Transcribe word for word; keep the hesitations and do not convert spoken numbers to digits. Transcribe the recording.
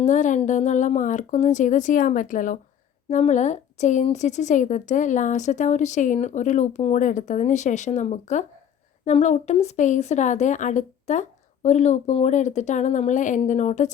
ഒന്ന് രണ്ട് എന്നുള്ള മാർക്കൊന്നും ചെയ്ത് ചെയ്യാൻ പറ്റില്ലല്ലോ. നമ്മൾ ചെയിൻ സ്റ്റിച്ച് ചെയ്തിട്ട് ലാസ്റ്റത്തെ ആ ഒരു ചെയിൻ ഒരു ലൂപ്പും കൂടെ എടുത്തതിന് ശേഷം നമുക്ക് നമ്മൾ ഒട്ടും സ്പേസ് ഇടാതെ അടുത്ത ഒരു ലൂപ്പും കൂടെ എടുത്തിട്ടാണ് നമ്മൾ എൻഡ് not.